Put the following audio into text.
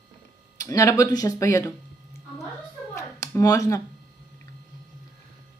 На работу сейчас поеду. А можно с тобой? Можно.